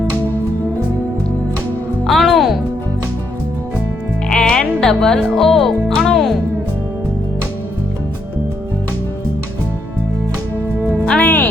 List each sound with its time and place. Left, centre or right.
2.0 s music: centre
4.3 s music: centre
11.0 s music: centre